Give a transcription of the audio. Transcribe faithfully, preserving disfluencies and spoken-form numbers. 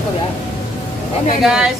Oke guys.